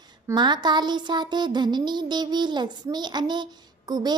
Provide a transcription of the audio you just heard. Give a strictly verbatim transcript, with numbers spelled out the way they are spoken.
મા કાલી સાથે ધનની દેવી લક્ષ્મી અને કુબેર.